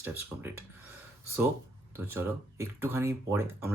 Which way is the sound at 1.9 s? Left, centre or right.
Centre.